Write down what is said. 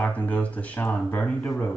Stockton goes to Sean Bernie DeRoche.